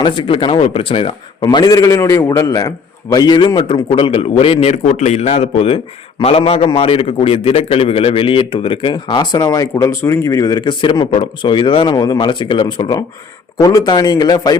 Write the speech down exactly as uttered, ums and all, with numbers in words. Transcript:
மலச்சிக்கலுக்கான ஒரு பிரச்சனை தான். இப்போ மனிதர்களினுடைய உடல்ல வயிறு மற்றும் குடல்கள் ஒரே நேர்கோட்டில் இல்லாத போது மலமாக மாறி இருக்கக்கூடிய திடக்கழிவுகளை வெளியேற்றுவதற்கு ஆசனவாய் குடல் சுருங்கி விரிவதற்கு சிரமப்படும். ஸோ இதை தான் நம்ம வந்து மலச்சிக்கல் அப்படின்னு சொல்கிறோம். கொள்ளு தானியங்களை ஃபைபர்.